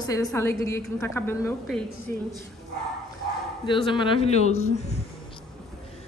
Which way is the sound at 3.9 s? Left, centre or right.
Centre.